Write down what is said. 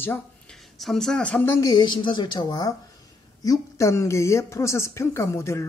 3단계의 심사 절차와 6단계의 프로세스 평가 모델로.